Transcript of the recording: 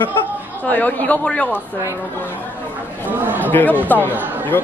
저 여기 이거 보려고 왔어요, 여러분. 두 개에서 귀엽다. 5,000원. 이거.